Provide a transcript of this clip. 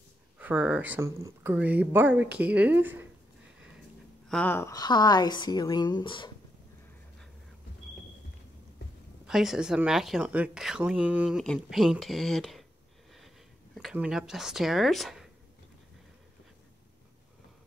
For some great barbecues. High ceilings. Place is immaculately clean and painted. We're coming up the stairs.